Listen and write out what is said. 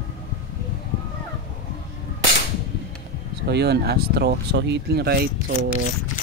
So yun, Astro. So hitting right. So